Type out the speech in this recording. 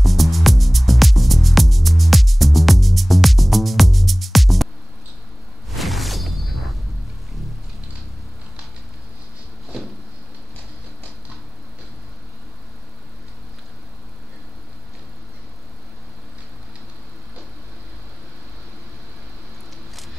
(no speech)